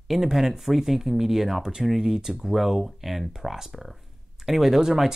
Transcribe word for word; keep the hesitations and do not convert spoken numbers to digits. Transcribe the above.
independent, free-thinking media an opportunity to grow and prosper. Anyway, those are my